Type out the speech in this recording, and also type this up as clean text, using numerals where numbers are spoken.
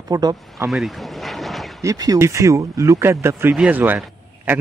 Support of America. If you look at the previous war,